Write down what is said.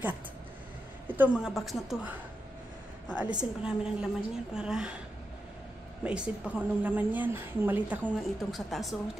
Gat. Ito mga box na to. Aalisin pa namin ang laman yan para maisip pa kung anong laman yan. Yung malita ko nga itong sa taas. Oh.